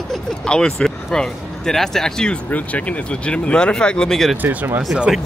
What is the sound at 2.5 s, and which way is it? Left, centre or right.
Speech, left.